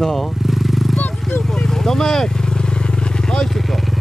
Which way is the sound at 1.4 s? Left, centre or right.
Centre.